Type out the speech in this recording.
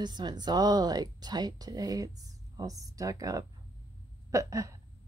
This one's all like tight today. It's all stuck up.